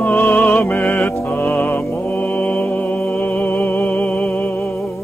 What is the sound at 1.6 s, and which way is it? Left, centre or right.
Mantra, left.